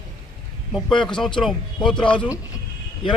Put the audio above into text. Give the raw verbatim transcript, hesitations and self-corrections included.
ముప్పై ఒక్క సంవత్సరం పోతురాజు.